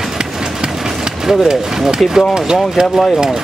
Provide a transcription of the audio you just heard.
Look at that. It'll keep going as long as you have light on it.